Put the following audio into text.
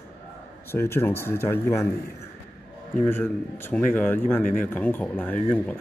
所以这种瓷器叫伊万里，因为是从那个伊万里那个港口来运过来。